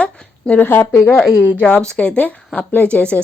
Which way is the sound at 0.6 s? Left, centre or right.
Left.